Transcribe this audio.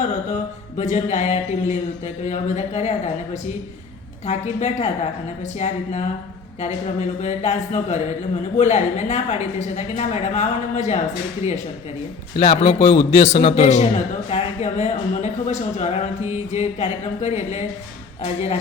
તો ભજન ગાયા, ટીમલી નૃત્ય કર્યું, આવા બધા કર્યા હતા. અને પછી થાકી બેઠા હતા અને પછી આ રીતના કાર્યક્રમ એ લોકોએ ડાન્સનો કર્યો એટલે મને બોલાવી. મેં ના પાડી તે છતાં કે ના મેડમ, આવો ને, મજા આવશે, રિક્રિએશન કરીએ. એટલે આપણો કોઈ ઉદ્દેશ નતો એવો. ઉદ્દેશ્ય નહોતો, કારણ કે મને ખબર છે, હું 94થી જે કાર્યક્રમ કરીએ એટલે જે.